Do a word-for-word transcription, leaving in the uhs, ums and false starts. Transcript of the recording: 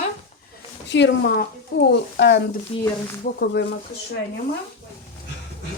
Фірма Pull and Bear з боковими кишенями.